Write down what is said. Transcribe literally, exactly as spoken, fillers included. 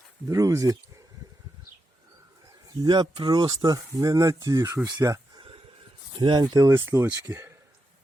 Друзі, я просто не натішуся. Гляньте, листочки.